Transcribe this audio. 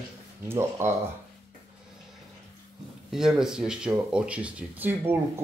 No a ideme si ešte očistiť cibulku.